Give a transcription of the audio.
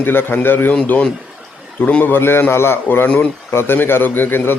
तिला खांद्यावर घेऊन दोन तुडुंब भरलेला नाला ओलांडून प्राथमिक आरोग्य केंद्रात.